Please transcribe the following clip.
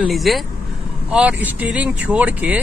लीजिए और स्टीयरिंग छोड़ के।